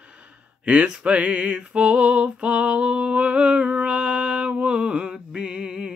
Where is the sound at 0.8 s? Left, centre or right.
Centre.